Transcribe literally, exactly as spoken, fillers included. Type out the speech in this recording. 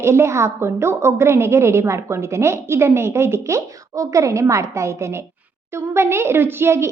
ಎಲೆ ಹಾಕ್ಕೊಂಡು ಒಗ್ಗರಣೆಗೆ ರೆಡಿ ಮಾಡ್ಕೊಂಡಿದ್ದೇನೆ. ಇದನ್ನು ಈಗ ಇದಕ್ಕೆ ಒಗ್ಗರಣೆ ಮಾಡ್ತಾ ಇದ್ದೇನೆ. ತುಂಬಾ ರುಚಿಯಾಗಿ.